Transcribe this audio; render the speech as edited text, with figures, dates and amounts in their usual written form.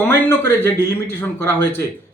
অমান্য করে যে ডিলিমিটেশন করা হয়েছে।